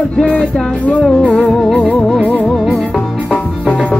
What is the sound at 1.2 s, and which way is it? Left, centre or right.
Music, left.